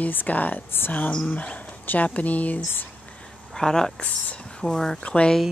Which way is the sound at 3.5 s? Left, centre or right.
Centre.